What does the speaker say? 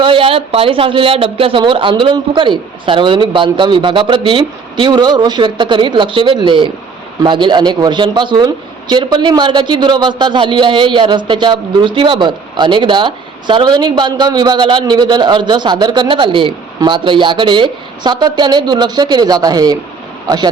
या पाणी साचलेल्या डबक्यासमोर आंदोलन पुकारीत सार्वजनिक बांधकाम विभागाप्रती तीव्र रोष व्यक्त करीत लक्ष वेधले. मागील अनेक वर्षांपासून चेरपल्ली मार्गाची दुरवस्था झाली आहे. या रस्त्याच्या दुरुस्तीबाबत अनेकदा सार्वजनिक बांधकाम विभागाला निवेदन अर्ज सादर करण्यात आले, मात्र याकडे सातत्याने दुर्लक्ष केले जात आहे. अशा